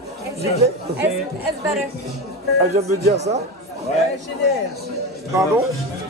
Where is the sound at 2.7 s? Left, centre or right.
Centre.